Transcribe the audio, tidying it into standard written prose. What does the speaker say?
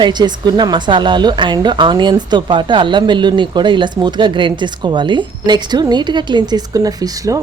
Fry చేసుకున్న మసాలాలు and ఆనియన్స్తో పాటు అల్లం వెల్లుల్లి కూడా ఇలా స్మూత్గా గ్రైండ్ చేసుకోవాలి. నెక్స్ట్ నీట్గా క్లీన్ చేసుకున్న ఫిష్లో